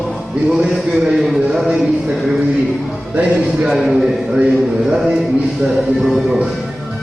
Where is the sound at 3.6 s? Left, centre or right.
Centre.